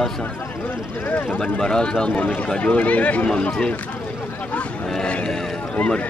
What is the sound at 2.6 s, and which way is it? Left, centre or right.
Speech, left.